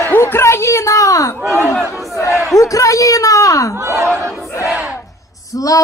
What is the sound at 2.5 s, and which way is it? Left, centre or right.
A woman's voice, left.